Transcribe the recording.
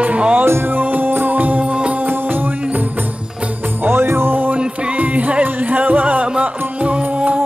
عيون عيون فيها الهوى مأمون.